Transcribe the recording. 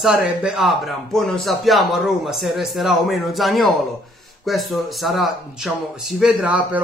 Sarebbe Abraham. Poi non sappiamo a Roma se resterà o meno Zaniolo, questo sarà, diciamo, si vedrà, però.